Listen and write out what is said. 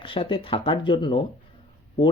একসাথে থাকার জন্য।